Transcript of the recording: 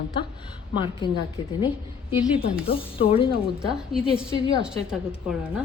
ಅಂತ ಮಾರ್ಕಿಂಗ್ ಹಾಕಿದ್ದೀನಿ. ಇಲ್ಲಿ ಬಂದು ತೋಳಿನ ಉದ್ದ ಇದು ಎಷ್ಟಿದೆಯೋ ಅಷ್ಟೇ ತೆಗೆದುಕೊಳ್ಳೋಣ.